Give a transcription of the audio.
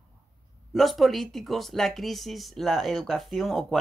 Los políticos, la crisis, la educación o